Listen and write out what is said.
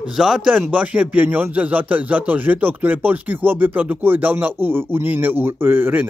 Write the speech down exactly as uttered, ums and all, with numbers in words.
Za ten właśnie pieniądze, za, te, za to żyto, które polski chłop wyprodukuje, dał na unijny rynek.